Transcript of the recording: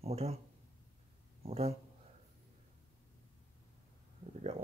One more time. One more time. You got one.